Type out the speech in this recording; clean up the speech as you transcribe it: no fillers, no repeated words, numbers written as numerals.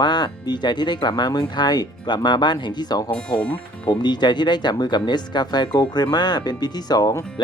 ว่าดีใจที่ได้กลับมาเมืองไทย กลับมาบ้านแห่งที่ 2 ของผม ผมดีใจที่ได้จับมือกับเนสกาแฟโกลด์เครมาเป็นปีที่ 2